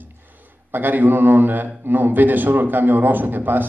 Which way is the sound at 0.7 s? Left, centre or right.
Right.